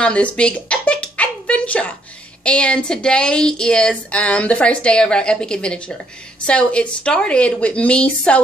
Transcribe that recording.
On this big epic adventure. And today is the first day of our epic adventure. So it started with me.